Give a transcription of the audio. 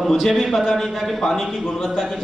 मुझे भी पता नहीं था कि पानी की गुणवत्ता की।